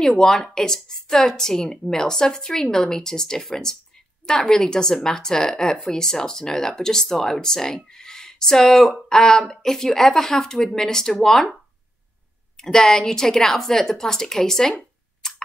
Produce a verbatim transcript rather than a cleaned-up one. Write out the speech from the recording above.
One, it's thirteen mil, so three millimeters difference. That really doesn't matter uh, for yourselves to know that, but just thought I would say. So um, if you ever have to administer one, then you take it out of the, the plastic casing.